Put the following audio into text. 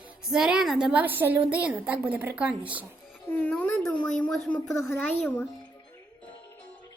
Зоряна, добав ще людину, так буде прикольніше. Ну, не думаю, може, ми програємо.